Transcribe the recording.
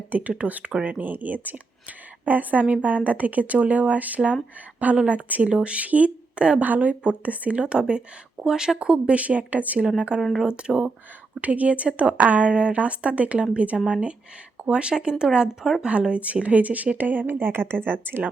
একটু টোস্ট করে নিয়ে গিয়েছি। ব্যাস, আমি বারান্দা থেকে চলেও আসলাম। ভালো লাগছিল, শীত ভালোই পড়তেছিল, তবে কুয়াশা খুব বেশি একটা ছিল না, কারণ রৌদ্র উঠে গিয়েছে তো। আর রাস্তা দেখলাম ভেজা, মানে কুয়াশা কিন্তু রাতভর ভালোই ছিল। এই যে সেটাই আমি দেখাতে যাচ্ছিলাম।